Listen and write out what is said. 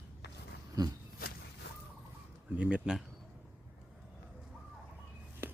อันนี้เม็ดนะ